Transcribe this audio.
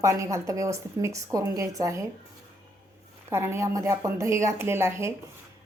पाणी घालता व्यवस्थित मिक्स करून घ्यायचं आहे, कारण यामध्ये आपण दही घातलेलं आहे.